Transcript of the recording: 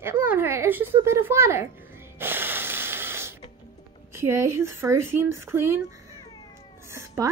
It won't hurt. It's just a bit of water. Okay, his fur seems clean.